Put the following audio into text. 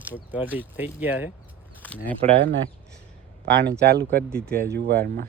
લગભગ તો 2:30 થઈ ગયા છે ને આપણે હે ને પાણી ચાલુ કરી દીધું છે જુવારમાં.